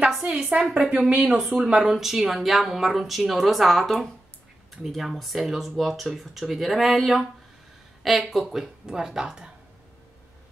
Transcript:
Sempre più o meno sul marroncino, andiamo un marroncino rosato, vediamo se lo swatch vi faccio vedere meglio. Ecco qui, guardate.